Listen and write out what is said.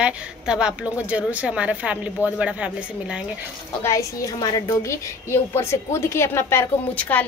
तब आप लोगों को ज़रूर से हमारा फैमिली, बहुत बड़ा फैमिली से मिलाएंगे। और गाइस ये हमारा डॉगी, ये ऊपर से कूद के अपना पैर को मुचका।